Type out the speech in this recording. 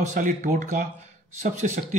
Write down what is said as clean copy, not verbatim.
प्रभावशाली टोटका, सबसे शक्ति।